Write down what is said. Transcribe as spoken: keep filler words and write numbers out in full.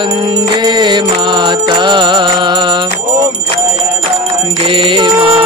गंगे माता, ओम जय गंगे.